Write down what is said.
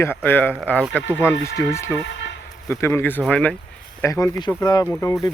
হালকা তুফান বৃষ্টি হয়েছিল, তো তেমন কিছু হয় নাই। এখন কৃষকরা মোটামুটি।